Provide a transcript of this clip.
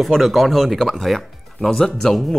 Folder con hơn thì các bạn thấy ạ, nó rất giống một.